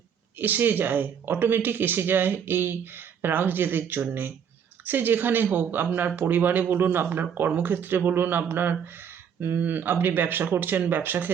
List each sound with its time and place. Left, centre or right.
0.3 s speech: right